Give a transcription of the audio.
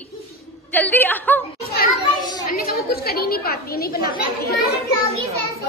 जल्दी आओ। हमने कहा वो कुछ कर ही नहीं पाती, नहीं बना पाती।